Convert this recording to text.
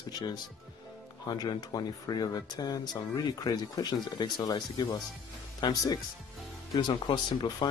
Which is 123 over 10. Some really crazy questions Edexcel likes to give us. Times 6. Doing some cross simplifying.